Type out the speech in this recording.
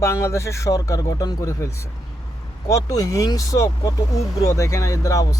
বাংলাদেশের সরকার গঠন করে ফেলছে। কত হিংস্র, কত উগ্র, দেখেন এদের অবস্থা।